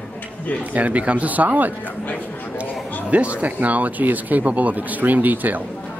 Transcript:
And it becomes a solid. This technology is capable of extreme detail.